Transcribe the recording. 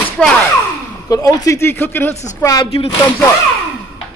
Subscribe. Go to OTD Cooking Hood, subscribe, give it a thumbs up.